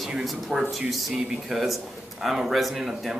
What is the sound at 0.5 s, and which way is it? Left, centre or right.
Speech, centre.